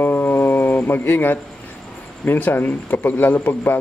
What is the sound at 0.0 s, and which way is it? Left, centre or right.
Music, left.